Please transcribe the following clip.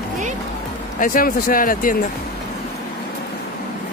Ahí ya vamos a llegar a la tienda.